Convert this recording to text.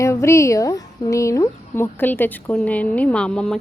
Every year నేను మొక్కలు తెచ్చుకునే మా అమ్మమ్మ.